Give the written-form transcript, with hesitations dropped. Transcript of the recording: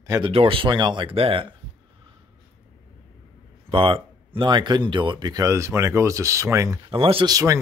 Had the door swing out like that. But no, I couldn't do it because when it goes to swing, unless it swings